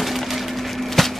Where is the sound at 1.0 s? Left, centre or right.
Centre.